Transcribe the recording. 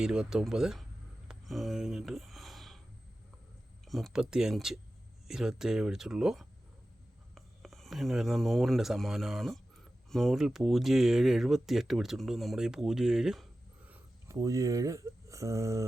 29 കഴിഞ്ഞിട്ട് 35 27 പിടിച്ചുള്ളൂ. പിന്നെ വരുന്ന 100-ന്റെ സമാനമാണ്. 100-ൽ 07 78 പിടിച്ചിട്ടുണ്ട്. നമ്മുടെ ഈ 07 07.